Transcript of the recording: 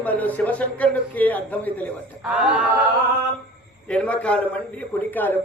శివశంకరునికి అర్థమైతలేవట. ఎడమకాలు మండి కుడికాలు.